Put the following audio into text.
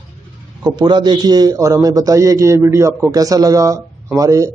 को पूरा देखिए और हमें बताइए कि ये वीडियो आपको कैसा लगा। हमारे।